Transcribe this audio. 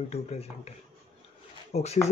2 present है। Oxygen.